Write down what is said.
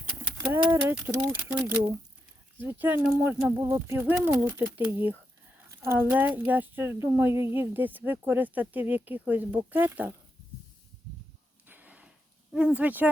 Перетрушую. Звичайно, можна було б і вимолотити їх, але я ще ж думаю їх десь використати в якихось букетах. Він, звичайно,